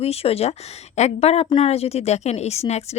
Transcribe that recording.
খুবই সোজা। একবার আপনারা যদি দেখেন এই স্ন্যাক্স।